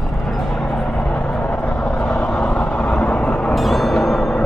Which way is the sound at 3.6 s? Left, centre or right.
Centre.